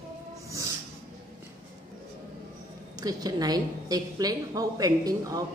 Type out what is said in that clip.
Question 9. Explain how painting of